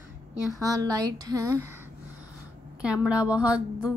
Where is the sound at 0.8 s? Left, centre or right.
Centre.